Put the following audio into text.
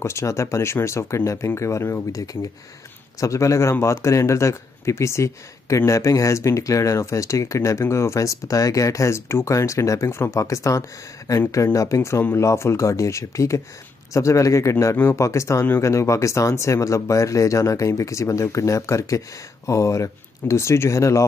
Question आता है punishments of kidnapping के बारे में, वो भी देखेंगे। सबसे पहले अगर हम बात करें under the PPC kidnapping has been declared an offence, ठीक है। किडनैपिंग को ऑफेंस बताया गया। It has two kinds, kidnapping from Pakistan and kidnapping from lawful guardianship, ठीक है। सबसे पहले कि किडनैपिंग वो पाकिस्तान में, कहते हैं पाकिस्तान से मतलब बाहर ले जाना कहीं पे किसी बंदे को किडनैप करके, और दूसरी जो है ना।